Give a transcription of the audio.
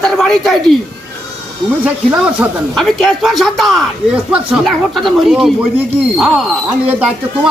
বাড়িতে এটি। তুমি সেই খিলাফত সর্দার না? আমি কেসপার সর্দার। এসপার সর্দার। খিলাফতটা তো মরি কি। মরি কি? হ্যাঁ। আমি এ দায়িত্ব তোমার।